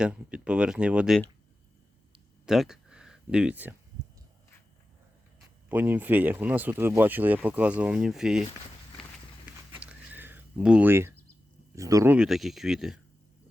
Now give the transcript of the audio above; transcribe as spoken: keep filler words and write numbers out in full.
Під поверхнею води. Так, дивіться. По німфеях. У нас тут, ви бачили, я показував німфеї. Були здорові такі квіти.